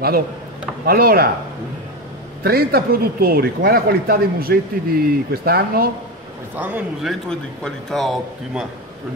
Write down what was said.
Vado. Allora, 30 produttori, com'è la qualità dei musetti di quest'anno? Quest'anno il musetto è di qualità ottima.